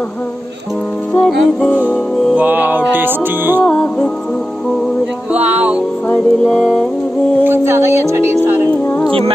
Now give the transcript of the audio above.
Wow, tasty. Wow, कुछ ज्यादा ही अच्छा टेस्ट आ रहा है। कि।